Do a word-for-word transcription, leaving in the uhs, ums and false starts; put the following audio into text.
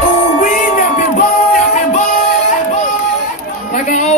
Ooh, we nappy boy, nappy boy. Like I